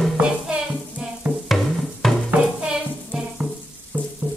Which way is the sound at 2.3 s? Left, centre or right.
Centre.